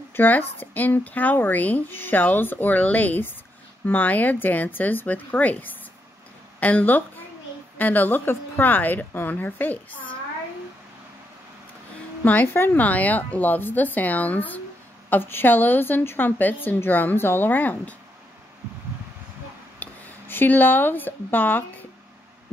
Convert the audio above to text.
Dressed in cowrie shells or lace, Maya dances with grace and a look of pride on her face. My friend Maya loves the sounds of cellos and trumpets and drums all around. She loves Bach.